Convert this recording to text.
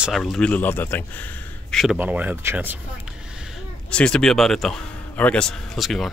I really love that thing. Should have bought it when I had the chance. Seems to be about it though. All right guys, let's get going.